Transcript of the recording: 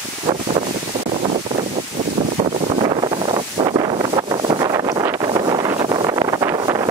(no speech)